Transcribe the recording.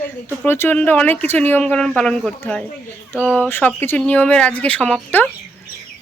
তো প্রচণ্ড অনেক কিছু নিয়মকানুন পালন করতে হয়। তো সব কিছু নিয়মের আজকে সমাপ্ত।